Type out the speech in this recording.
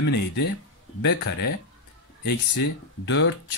Neydi? B kare eksi 4.